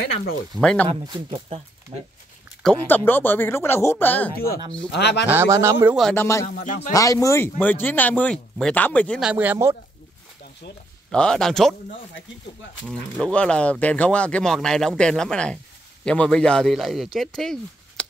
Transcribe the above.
Mấy năm rồi? Mấy năm? Chín chục ta. Cũng tầm đó, bởi vì lúc đang hút mà. Chưa? 2-3 năm. 2-3 năm đúng rồi, năm 20, 19, 20, 18, 19, 20, 21. Đó, đang sốt. Nó phải 90 á. Ừ, lúc đó là tiền không á, cái mọt này là ông tiền lắm cái này. Nhưng mà bây giờ thì lại chết thế.